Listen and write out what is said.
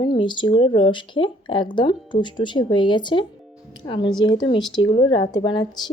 মিষ্টিগুলোর রস খেয়ে একদম টুসটুসে হয়ে গেছে। আমি যেহেতু মিষ্টিগুলো রাতে বানাচ্ছি।